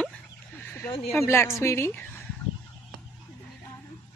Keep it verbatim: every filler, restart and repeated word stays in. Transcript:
My black sweetie.